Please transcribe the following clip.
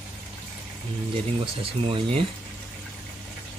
Jadi nggak usah semuanya.